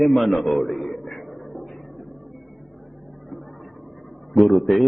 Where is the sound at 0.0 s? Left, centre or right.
Centre.